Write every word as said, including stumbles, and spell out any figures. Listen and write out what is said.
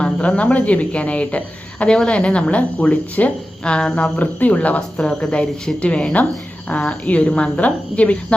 മന്ത്രം നമ്മൾ ജപിക്കാനായിട്ട്. അതേപോലെ തന്നെ നമ്മൾ കുളിച്ച് വൃത്തിയുള്ള വസ്ത്രമൊക്കെ ധരിച്ചിട്ട് വേണം ഈ ഒരു മന്ത്രം ജപി.